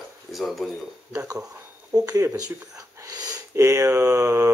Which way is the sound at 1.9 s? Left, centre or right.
Right.